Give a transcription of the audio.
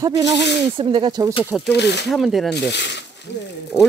탑이나 홈이 있으면 내가 저기서 저쪽으로 이렇게 하면 되는데.